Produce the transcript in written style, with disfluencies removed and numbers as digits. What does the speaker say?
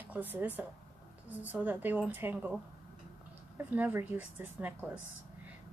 Necklaces so that they won't tangle. I've never used this necklace.